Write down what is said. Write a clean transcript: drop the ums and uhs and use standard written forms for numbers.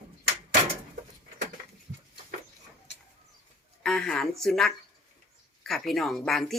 อาหารสุนัข ค่ะพี่น้องบางที่